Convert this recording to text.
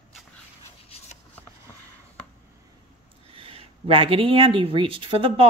Raggedy Andy reached for the ball.